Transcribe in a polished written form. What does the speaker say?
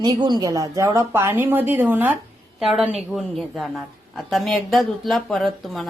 निघून गेला. जेवढा पाणीमध्ये धुणार तेवढा निघून जाणार. आता मी एकदा धुतला, परत तुम्हाला.